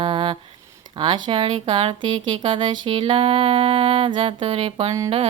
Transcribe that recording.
आषाढी कार्तिक एकादशीला जातो रे.